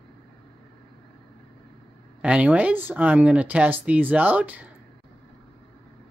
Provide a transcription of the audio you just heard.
Anyways, I'm going to test these out.